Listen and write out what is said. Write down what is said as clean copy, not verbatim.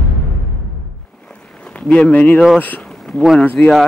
Bienvenidos, buenos días.